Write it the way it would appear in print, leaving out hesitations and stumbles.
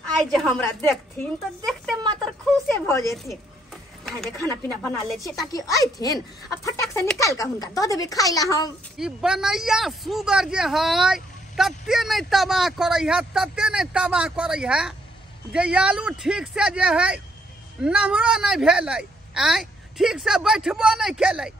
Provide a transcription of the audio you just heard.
आइ जे हमरा देखथिन तऽ देखते मात्र खुशे भऽ जेथिन। ताहि खाना पीना बना लै छियै ताकि अयथिन आ फटाक से निकालि कऽ हुनका दऽ देबै खाइ ला हम। ई बनैया सुगर जे है तते नहीं तबाह करै है, तते नहीं तबाह करै है जे आलू ठीक से जे है नमरो नहीं भेलै, आँय ठीक से बैठबो नहीं केलै।